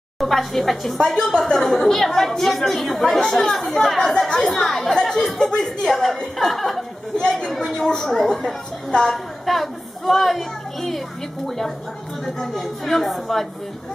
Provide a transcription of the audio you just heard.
Пошли почистить. Пойдем по второму кругу. Нет, почистили. Почистили, да, зачистку бы сделали. Ни один бы не ушел. Так. Так, Славик и Викуля. С днем свадьбы.